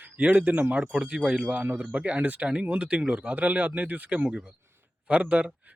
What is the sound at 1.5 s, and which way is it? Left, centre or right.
Speech, right.